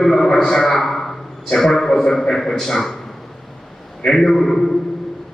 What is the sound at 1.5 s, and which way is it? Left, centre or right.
A man's voice, centre.